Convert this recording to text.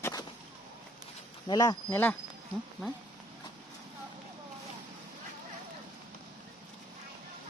Nela, Nela. มา